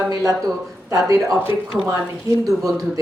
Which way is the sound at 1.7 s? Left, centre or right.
Centre.